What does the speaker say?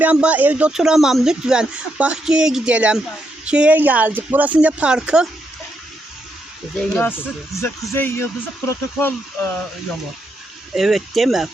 Ben evde oturamam lütfen. Bahçeye gidelim. Şeye geldik. Burası ne parkı? Burası Kuzey Yıldızı protokol yolu. Evet, değil mi?